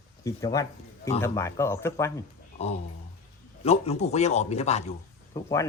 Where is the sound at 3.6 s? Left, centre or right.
Centre.